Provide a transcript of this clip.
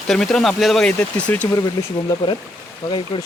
तर मित्रांनो, आपल्याला बघा इथे तिसरी चिंबोरी भेटली शुभमला परत. बघा इकडे.